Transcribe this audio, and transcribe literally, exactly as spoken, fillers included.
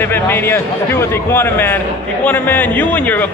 Event Mania here with Iguana Man. Iguana Man, you and your